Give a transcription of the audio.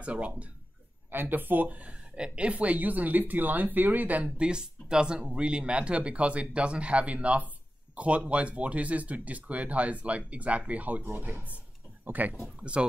Around. And if we're using lifting line theory, then this doesn't really matter because it doesn't have enough chordwise vortices to discretize like exactly how it rotates. Okay, so